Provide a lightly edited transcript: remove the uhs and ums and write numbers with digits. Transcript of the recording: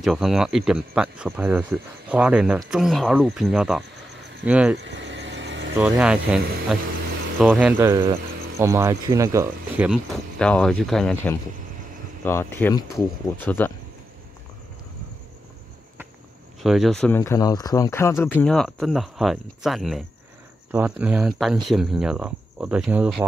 9分钟1点半所拍的是花莲的中华路平交道，因为昨天的我们还去那个田埔，待会回去看一下田埔，对吧？田埔火车站，所以就顺便看到这个平交道真的很赞呢，对吧？没有单线平交道，我的听说是花。